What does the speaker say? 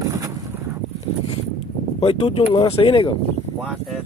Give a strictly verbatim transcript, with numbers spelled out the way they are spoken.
Foi tudo de um lance aí, negão? Quatro, é.